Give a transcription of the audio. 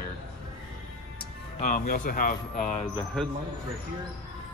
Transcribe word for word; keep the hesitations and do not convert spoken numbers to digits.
Um, we also have uh, the hood lights right here.